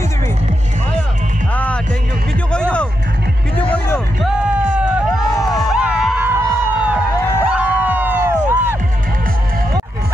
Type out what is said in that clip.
তুমি? হ্যাঁ, thank you. কিছু কই দাও, কিছু কই দাও।